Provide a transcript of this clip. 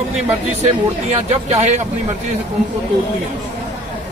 अपनी मर्जी से मोड़ती हैं, जब चाहे अपनी मर्जी से कानून को तोड़ती हैं।